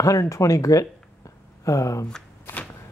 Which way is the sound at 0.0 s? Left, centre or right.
Left.